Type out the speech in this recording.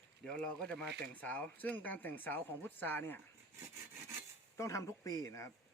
เดี๋ยวเราก็จะมาแต่งสาว ซึ่งการแต่งสาวของพุทราเนี่ย ต้องทำทุกปีนะครับ